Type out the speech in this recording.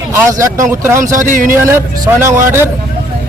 আজ ১ নং উত্তর হামছাদী ইউনিয়নের ৬ নং ওয়ার্ডের